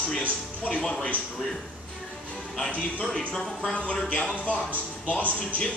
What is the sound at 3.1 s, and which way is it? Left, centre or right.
Speech, centre.